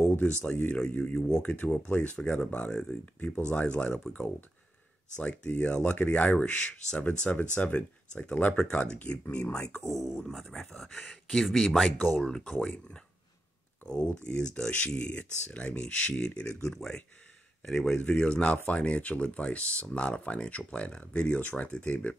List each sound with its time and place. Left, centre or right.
0.4 s speech: left
4.0 s speech: left
9.8 s speech: centre
11.4 s speech: centre
12.2 s speech: centre
13.8 s speech: centre
18.0 s speech: centre